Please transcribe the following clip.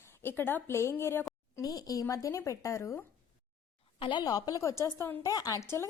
ఇక్కడ playing area ని ఈ మధ్యనే పెట్టారు. అలా లోపలికి వచ్చేస్తూ ఉంటే యాక్చువల్గా.